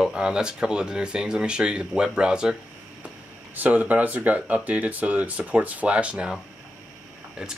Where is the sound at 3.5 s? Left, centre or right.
Right.